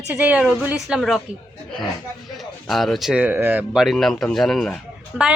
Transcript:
হচ্ছে যে রবিউল ইসলাম রকি। হ্যাঁ, আর হচ্ছে বাড়ির নাম টাম জানেন না? বাড়ির।